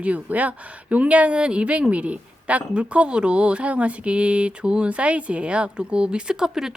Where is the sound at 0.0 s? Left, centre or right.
Right.